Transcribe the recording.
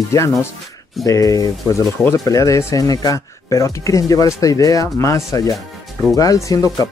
Villanos de los juegos de pelea de SNK, pero aquí querían llevar esta idea más allá. Rugal siendo capaz